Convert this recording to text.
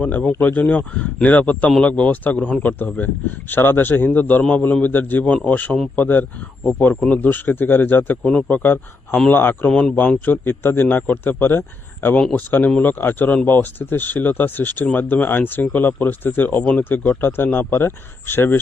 এবং প্রয়োজনীয় নিরাপত্তামূলক ব্যবস্থা গ্রহণ করতে হবে। সারা দেশে হিন্দু ধর্মাবলম্বীদের জীবন ও সম্পদের উপর কোনো দুষ্কৃতিকারী যাতে কোনো প্রকার হামলা, আক্রমণ, ভাঙচুর ইত্যাদি না করতে পারে এবং উস্কানিমূলক আচরণ বা অস্থিতিশীলতা সৃষ্টির মাধ্যমে আইনশৃঙ্খলা পরিস্থিতির অবনতি ঘটাতে না পারে, সে।